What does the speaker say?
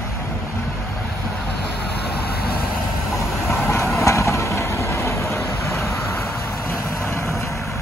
(no speech)